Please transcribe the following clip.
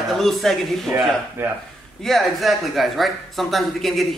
A little sagging hip close. Yeah. Yeah, exactly, guys, right? Sometimes if you can get